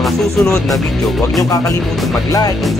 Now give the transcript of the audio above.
Susunod na video. Huwag niyong kakalimutan mag-like and